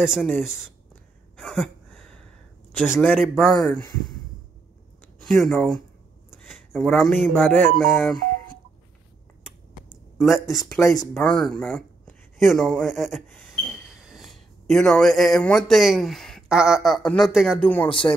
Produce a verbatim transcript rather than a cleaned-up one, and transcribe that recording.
Lesson is just let it burn, you know. And what I mean by that, man, let this place burn, man. You know, and, you know, and one thing, I, I another thing I do wanna say,